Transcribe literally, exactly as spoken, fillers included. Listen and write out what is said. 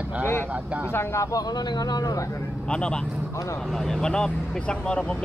Iki pisang kapok ngono ning ngono ono, Pak. Ono, Pak. Ono. Ono ya. Kono pisang moro.